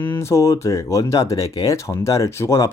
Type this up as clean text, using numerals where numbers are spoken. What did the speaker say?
원소들, 원자들에게 전자를 주거나.